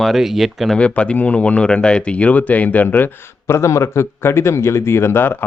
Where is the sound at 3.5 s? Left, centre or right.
Left.